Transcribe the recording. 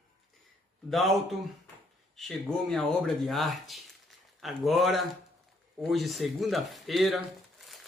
Dalto, chegou minha obra de arte. Agora, hoje, segunda-feira.